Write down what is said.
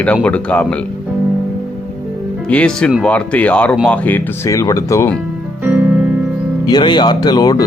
இடம் கொடுக்காமல் இயேசுவின் வார்த்தையை ஆர்வமாக ஏற்று செயல்படுத்தவும் இறை ஆற்றலோடு.